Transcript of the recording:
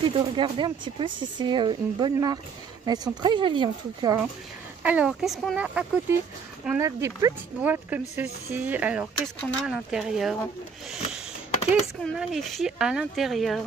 De regarder un petit peu si c'est une bonne marque. Mais elles sont très jolies en tout cas. Alors, qu'est-ce qu'on a à côté? On a des petites boîtes comme ceci. Alors, qu'est-ce qu'on a à l'intérieur? Qu'est-ce qu'on a les filles à l'intérieur?